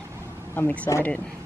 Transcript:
I'm excited.